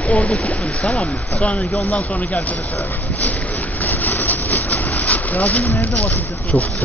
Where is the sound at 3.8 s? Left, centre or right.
Left.